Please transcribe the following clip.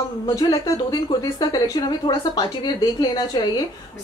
मुझे लगता है 2-3 कुर्तीज का कलेक्शन हमें थोड़ा सा पार्टी वेयर देख लेना चाहिए।